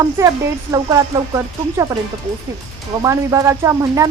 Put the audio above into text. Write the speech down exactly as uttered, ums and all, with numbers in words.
आमचे अपडेट्स लवकरात लवकर तुमच्यापर्यंत पोहोचतील. हवामान विभागाच्या म्हणण्या.